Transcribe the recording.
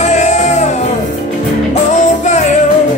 On fire.